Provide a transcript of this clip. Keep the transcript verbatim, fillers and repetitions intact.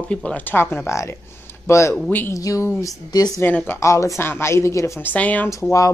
People are talking about it. But we use this vinegar all the time. I either get it from Sam's, Walmart.